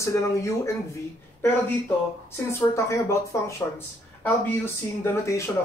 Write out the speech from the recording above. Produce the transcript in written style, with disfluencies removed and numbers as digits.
Sila ng u and v. Pero dito, since we're talking about functions, I'll be using the notation of